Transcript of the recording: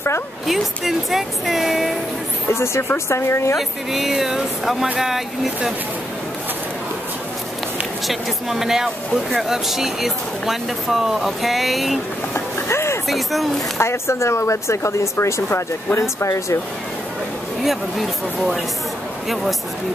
From? Houston, Texas. Is this your first time here in New York? Yes, it is. Oh my God, you need to check this woman out. Book her up. She is wonderful, okay? See you soon. I have something on my website called The Inspiration Project. What inspires you? You have a beautiful voice. Your voice is beautiful.